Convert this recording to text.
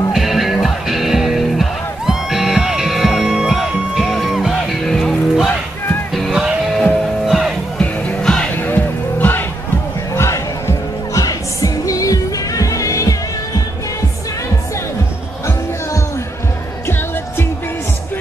See me right out of the sunset on your color TV screen.